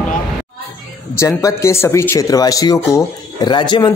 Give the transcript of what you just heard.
जनपद के सभी क्षेत्रवासियों को राज्य।